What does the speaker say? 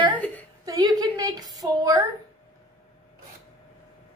That you can make 4.